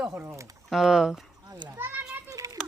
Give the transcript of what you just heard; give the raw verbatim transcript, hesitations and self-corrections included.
ও।